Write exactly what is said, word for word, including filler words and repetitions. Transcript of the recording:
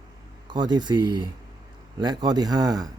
ข้อที่ สี่ และข้อที่ ห้า